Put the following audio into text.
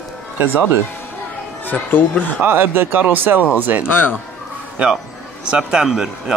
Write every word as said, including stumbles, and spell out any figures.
Wat is dat nu? September. Ah, op de carrousel gaan zitten. Ah ja. Ja, september. Ja.